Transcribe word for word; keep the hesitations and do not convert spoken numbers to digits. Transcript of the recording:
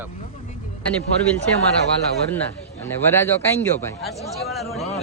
આની four wheel છે મારા વાલા વરના. અને વરાજો કાંઈ ગયો ભાઈ?